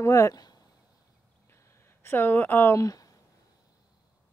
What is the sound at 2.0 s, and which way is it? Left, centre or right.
Speech, left.